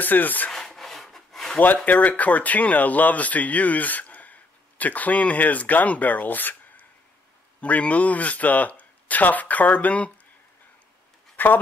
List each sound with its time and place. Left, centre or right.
0.0 s speech: left
0.5 s rub: centre
1.9 s speech: left
11.3 s speech: left